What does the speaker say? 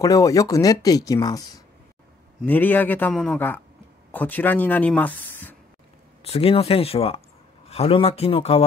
これをよく練っていきます。練り上げたものがこちらになります。次の選手は春巻きの皮。